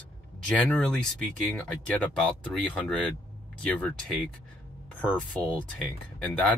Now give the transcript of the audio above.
Generally speaking, I get about 300, give or take, per full tank. And that